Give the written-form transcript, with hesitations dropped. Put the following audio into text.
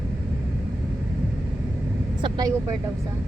Sa flyover daw sa.